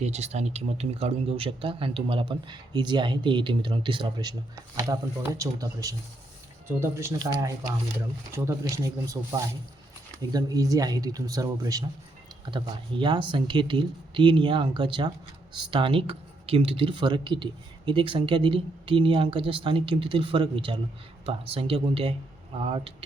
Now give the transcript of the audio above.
याची स्थानिक किंमत तुम्ही काढून घेऊ शकता आणि तुम्हाला पण इझी आहे ते येते मित्रांनो. तिसरा प्रश्न. आता आपण पाहूया चौथा प्रश्न. चौथा प्रश्न काय आहे पहा मित्रांनो. चौथा प्रश्न एकदम सोपा आहे, एकदम इझी आहे तिथून सर्व प्रश्न. आता पहा, या संख्येतील 3 या अंकाच्या स्थानिक किमतीतील फरक किती? इथे एक संख्या दिली, 3 या अंकाच्या स्थानिक किमतीतील फरक विचारलं. पहा, संख्या कोणती आहे? 8.